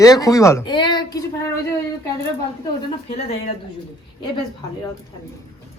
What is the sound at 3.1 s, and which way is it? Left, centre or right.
Speech, centre.